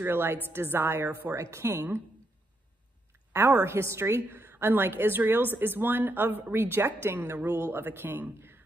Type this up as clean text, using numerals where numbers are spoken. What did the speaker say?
Israelites' desire for a king. Our history, unlike Israel's, is one of rejecting the rule of a king.